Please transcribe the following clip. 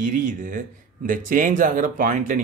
விரியுது. இந்த சேஞ்ச் ஆகிற பாயிண்டில்.